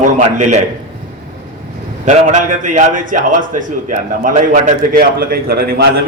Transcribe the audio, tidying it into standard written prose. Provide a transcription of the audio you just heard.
मांडलेले आहेत. खरं म्हणाल का तर यावेळची हवाच तशी होती अण्णा. मलाही वाटायचं की आपलं काही खरं नाही. माझं.